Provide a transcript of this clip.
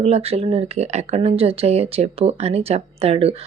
లక్షలు నీకు ఎక్కడి నుంచి వచ్చాయో చెప్పు అని చెప్తాడు.